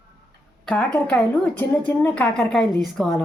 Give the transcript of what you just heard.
కాకరకాయలు చిన్న చిన్న కాకరకాయలు తీసుకోవాలి.